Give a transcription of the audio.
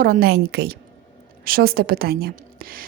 Вороненький. Шосте питання.